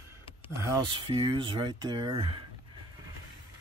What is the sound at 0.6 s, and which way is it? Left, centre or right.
Speech, centre.